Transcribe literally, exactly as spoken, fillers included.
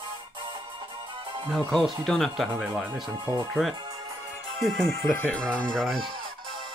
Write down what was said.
Now, of course, you don't have to have it like this in portrait. You can flip it round, guys.